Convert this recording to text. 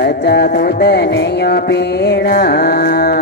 चतुर्थ नयो पीणा।